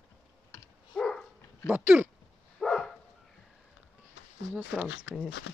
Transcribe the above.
Батыр! Ну, засранцы, конечно.